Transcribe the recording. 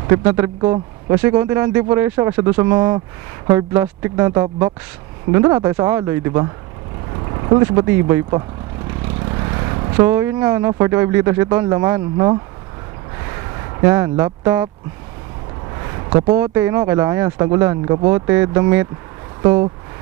Trip na trip ko. Kasi konti lang ang diferensya kasi doon sa mga hard plastic na top box. Doon na tayo sa alloy, di ba? At least matibay pa. So yun nga, no, 45 liters ito ang laman, no. Yan, laptop, kapote, no, kailangan yan sa tagulan. Kapote, damit, to.